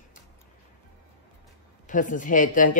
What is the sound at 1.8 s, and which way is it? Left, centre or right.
Speech, left.